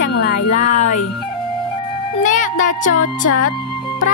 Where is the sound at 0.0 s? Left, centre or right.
Left.